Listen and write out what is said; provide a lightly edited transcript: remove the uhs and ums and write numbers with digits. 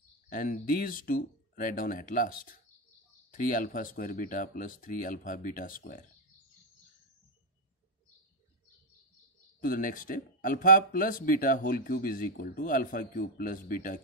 And these two write down at last, 3 alpha square beta plus 3 alpha beta square. To the next step, alpha plus beta whole cube is equal to alpha cube plus beta.